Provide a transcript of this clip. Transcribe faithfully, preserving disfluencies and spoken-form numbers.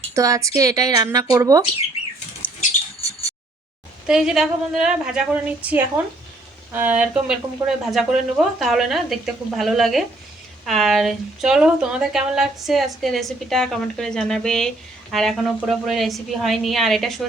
তো আজকে এটাই রান্না করব। তো এই যে দেখো বন্ধুরা, ভাজা করে নিচ্ছি এখন। এরকম এরকম করে ভাজা করে নেবো, তাহলে না দেখতে খুব ভালো লাগে। আর চলো, তোমাদের কেমন লাগছে আজকে রেসিপিটা কমেন্ট করে জানাবে। আর এখনও পুরোপুরি রেসিপি হয়নি। আর এটা।